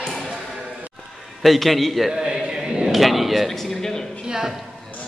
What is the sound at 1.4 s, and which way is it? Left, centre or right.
Speech, centre.